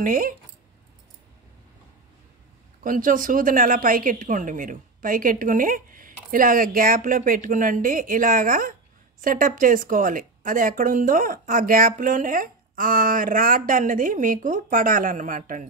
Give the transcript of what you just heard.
కొంచెం సూదిని అలా పైకెట్టుకోండి. మీరు పైకెట్టుకుని ఇలాగ గ్యాప్లో పెట్టుకునండి. ఇలాగా సెటప్ చేసుకోవాలి. అది ఎక్కడుందో ఆ గ్యాప్లోనే ఆ రాడ్ అన్నది మీకు పడాలన్నమాట అండి.